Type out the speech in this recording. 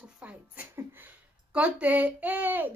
To fight. Got there,